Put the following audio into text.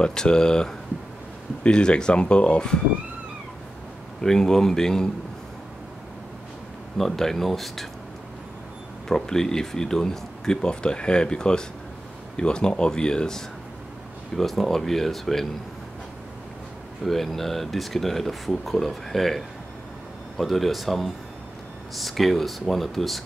But this is an example of ringworm being not diagnosed properly if you don't clip off the hair, because it was not obvious. It was not obvious when this kitten had a full coat of hair, although there are some scales, one or two.